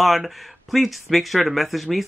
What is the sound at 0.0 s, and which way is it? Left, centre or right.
Speech, centre.